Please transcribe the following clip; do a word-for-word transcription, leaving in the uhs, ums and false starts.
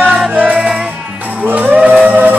Other.